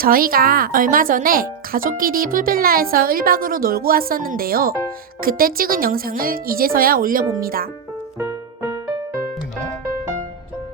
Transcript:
저희가 얼마 전에 가족끼리 풀빌라에서 1박으로 놀고 왔었는데요. 그때 찍은 영상을 이제서야 올려봅니다.